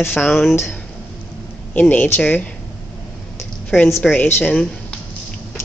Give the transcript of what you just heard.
Found in nature for inspiration.